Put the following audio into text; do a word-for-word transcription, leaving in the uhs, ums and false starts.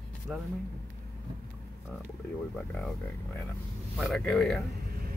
Dale, mi. Ah, porque yo voy para acá, ok. Mira, para que vean.